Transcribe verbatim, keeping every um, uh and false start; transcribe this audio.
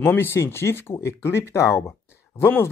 Nome científico: Eclipta alba. Vamos